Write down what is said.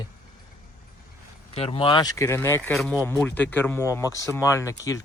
Керма, шкіряне кермо, мультикермо, максимальна кількість.